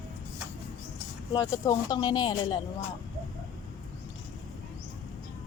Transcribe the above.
ลอยกระทงต้องแน่ๆเลยแหละหนูว่า